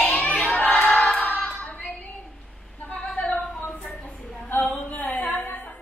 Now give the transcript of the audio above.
Thank you po! Eileen, nakakadalawang concert na sila. Oo nga eh. Sana sa